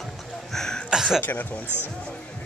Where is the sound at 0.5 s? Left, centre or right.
Centre.